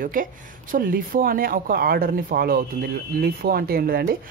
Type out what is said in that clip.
Okay, so LIFO అనే ఒక ఆర్డర్ని ఫాలో అవుతుంది. లిఫో అంటే ఏం లేదండి,